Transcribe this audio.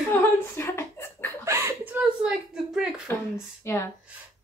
Phones, right? It was like the brick phones. Yeah.